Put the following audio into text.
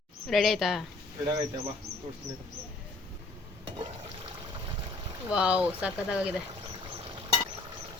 Ready ಆಯ್ತಾ? Ready ಆಗೈತೆ, ಬಾ ತೋರಿಸ್ತೀನಿ. ವಾವ್, ಸಖತ್ತಾಗಿದೆ.